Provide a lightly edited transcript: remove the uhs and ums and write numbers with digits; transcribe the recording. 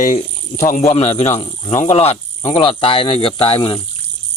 ท้องบวมน่ะพี่น้องน้องก็รอดน้องก็รอดตายนะเกือบตายมื้อนั้น